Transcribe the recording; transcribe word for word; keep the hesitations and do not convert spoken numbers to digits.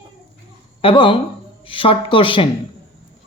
এবং short question.